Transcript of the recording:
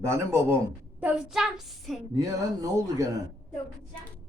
Benim babam. Döveceğim seni. Niye lan, ne oldu gene? Döveceğim.